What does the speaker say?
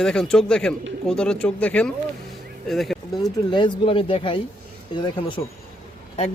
দেখেন চোখ দেখেন, কবুতরের চোখ দেখেন। এই দেখেন, আপনাদের একটু লেজগুলো আমি দেখাই। এই যে দেখেন দর্শক।